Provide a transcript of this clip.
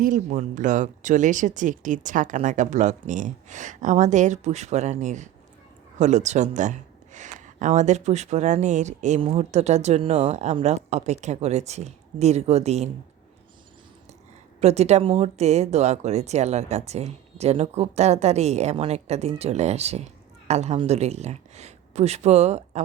নীলমুন blog চলে এসেছি একটি ছাকানাকা ব্লগ নিয়ে। আমাদের পুষ্পরানীর হলুদ সন্ধ্যা। আমাদের পুষ্পরানীর এই মুহূর্তটার জন্য আমরা অপেক্ষা করেছি দীর্ঘদিন। প্রতিটা মুহূর্তে দোয়া করেছি আল্লাহর কাছে যেন খুব তাড়াতাড়ি এমন একটা দিন চলে আসে। আলহামদুলিল্লাহ, পুষ্প।